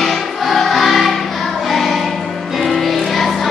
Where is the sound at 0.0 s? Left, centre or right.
Centre.